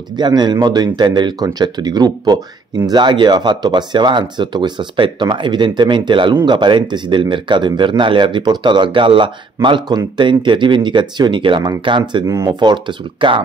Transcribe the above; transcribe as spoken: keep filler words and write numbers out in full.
Quotidiana nel modo di intendere il concetto di gruppo. Inzaghi aveva fatto passi avanti sotto questo aspetto, ma evidentemente la lunga parentesi del mercato invernale ha riportato a galla malcontenti e rivendicazioni che la mancanza di un uomo forte sul campo